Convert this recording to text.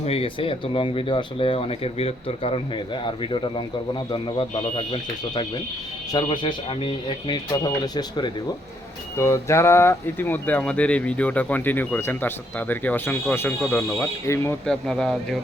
হয়ে গেছে, এত লং ভিডিও আসলে অনেকের বিরক্তর কারণ হয়ে যায়। আর ভিডিওটা লং করবো না। ধন্যবাদ, ভালো থাকবেন, সুস্থ থাকবেন। সর্বশেষ আমি 1 মিনিট কথা বলে শেষ করে দিব। তো যারা ইতিমধ্যে আমাদের এই ভিডিওটা কন্টিনিউ করেছেন তাদেরকে অসংখ্য অসংখ্য ধন্যবাদ। এই মুহূর্তে আপনারা যেহেতু